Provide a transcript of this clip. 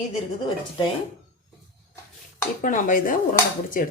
மீதி இருக்குது வச்சுட்டேன். இப்போ நம்ம இதை உருண்டை பிடிச்சி எடுத்து.